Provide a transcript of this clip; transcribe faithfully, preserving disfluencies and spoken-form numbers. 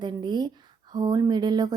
అండి. హోల్ మిడిల్లోకి.